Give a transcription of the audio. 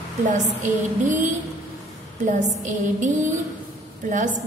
Plus AB plus AB plus.